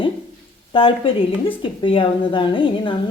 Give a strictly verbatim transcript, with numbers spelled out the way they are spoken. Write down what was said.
താല്പര്യമില്ലെങ്കിൽ skip ചെയ്യാവുന്നതാണ്. ഇനി നന്നായി.